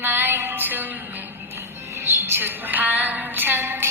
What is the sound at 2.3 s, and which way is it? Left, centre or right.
Music, right.